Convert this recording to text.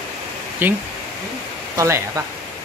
จริง ตอแหลปะ